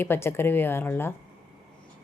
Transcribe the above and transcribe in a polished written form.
പച്ചക്കറി വേവാനുള്ള.